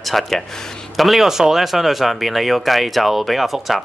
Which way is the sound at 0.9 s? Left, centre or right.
Centre.